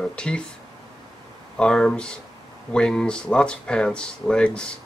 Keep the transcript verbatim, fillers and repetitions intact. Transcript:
Teeth, arms, wings, lots of pants, legs.